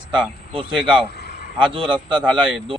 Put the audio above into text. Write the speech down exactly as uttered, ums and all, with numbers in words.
रस्ता कोसेगाव हा जो रस्ता झाला आहे दो.